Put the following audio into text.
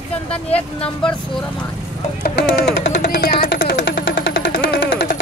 चंदन एक नंबर सोरमा। तुम भी याद करो।